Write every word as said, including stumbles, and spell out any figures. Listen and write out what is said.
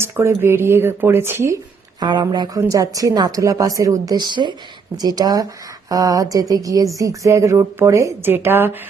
করে বেরিয়ে পড়েছি আর আমরা এখন যাচ্ছি নাথুলা পাসের উদ্দেশ্যে, যেটা যেতে গিয়ে জিগজ্যাগ রোড পড়ে, যেটা।